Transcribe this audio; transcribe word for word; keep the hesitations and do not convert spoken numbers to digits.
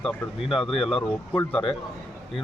ಅಭ್ಯರ್ಥಿ ನೀನಾದರೆ ಎಲ್ಲರೂ ಒಪ್ಕೊಳ್ತಾರೆ. ನೀನು.